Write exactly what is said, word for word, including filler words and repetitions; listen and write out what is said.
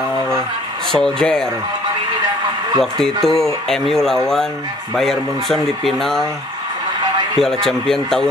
Solskjaer. Waktu itu M U lawan Bayern Munchen di final Piala Champions tahun.